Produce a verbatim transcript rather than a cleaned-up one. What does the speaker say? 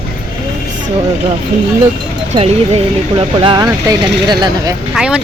So full ಚಳಿ ಇದೆ ಇಲ್ಲಿ, ಕುಳ ಕುಳ ಅನ್ನತ್ತೆ ಇಲ್ಲ ನೀರೆಲ್ಲನೂ. ಹಾಯ್.